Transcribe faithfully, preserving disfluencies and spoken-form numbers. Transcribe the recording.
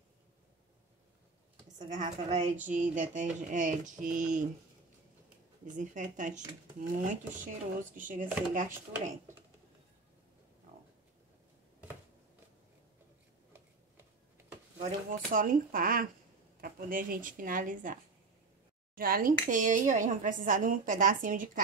Essa garrafa, ela é de detergente, é de desinfetante muito cheiroso, que chega a ser gasturento. Ó. Agora eu vou só limpar pra poder a gente finalizar. Já limpei aí, ó, e vamos precisar de um pedacinho de